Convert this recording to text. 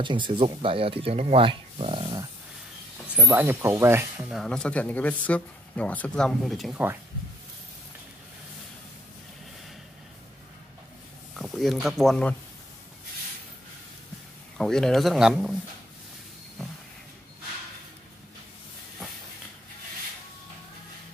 Trình sử dụng tại thị trường nước ngoài và xe bãi nhập khẩu về nên là nó xuất hiện những cái vết xước nhỏ, xước răm không thể tránh khỏi. Cọc yên carbon luôn. Cọc yên này nó rất ngắn.